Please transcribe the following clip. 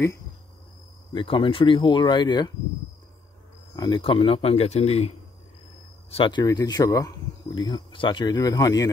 They're coming through the hole right here, and they're coming up and getting the saturated sugar, saturated with honey in it.